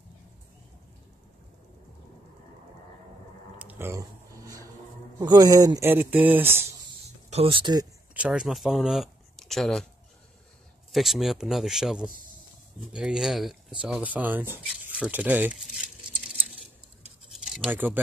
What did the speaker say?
So we'll go ahead and edit this, post it, charge my phone up, try to fix me up another shovel. There you have it. That's all the finds for today. Might go back.